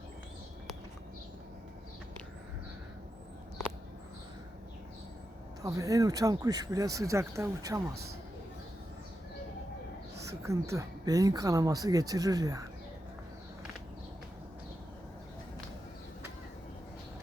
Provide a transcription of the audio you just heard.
Tabii en uçan kuş bile sıcakta uçamaz. Sıkıntı. Beyin kanaması geçirir yani.